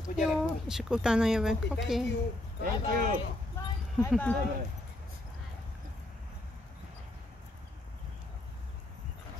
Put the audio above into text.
Jó, és akkor utána jövök. Oké. Thank you. Bye bye.